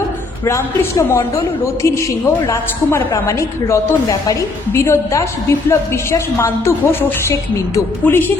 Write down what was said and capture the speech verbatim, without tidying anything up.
রামকৃষ্ণ মণ্ডল, রথিন সিংহ, রাজকুমার প্রামাণিক, রতন ব্যাপারী, বিনোদ দাস, বিপ্লব বিশ্বাস, মান্তু ঘোষ ও শেখ মিন্টু। পুলিশি।